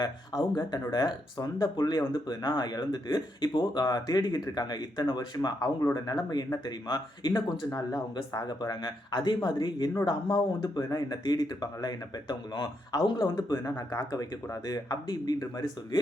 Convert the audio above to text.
அவங்க தன்னோட சொந்த புள்ளைய வந்து பார்த்தீங்கன்னா இழந்துட்டு இப்போ தேடிக்கிட்டு இருக்காங்க இத்தன வருஷமா. அவங்களோட நிலைமை என்ன தெரியுமா? இன்னும் கொஞ்ச நாள்ல அவங்க சாக போறாங்க. அதே மாதிரி என்னோட அம்மாவும் வந்து பார்த்தீங்கன்னா என்ன தேடிட்டு இருப்பாங்கல்ல, என்ன பெத்தவங்களும். அவங்கள வந்து பார்த்தீங்கன்னா நான் காக்க வைக்கக்கூடாது. அப்படி இப்படின்ற மாரி சொல்லி.